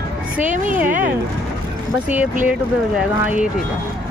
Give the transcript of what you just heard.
Same ही है, बस ये प्लेट पे हो जाएगा। हाँ ये ठीक है।